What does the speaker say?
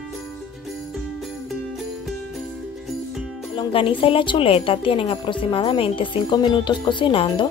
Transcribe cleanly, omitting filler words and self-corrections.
La longaniza y la chuleta tienen aproximadamente 5 minutos cocinando.